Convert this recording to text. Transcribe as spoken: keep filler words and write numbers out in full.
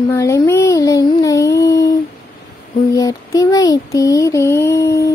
மலை மேல் என்னை உயர்த்தி வைத்தீரே.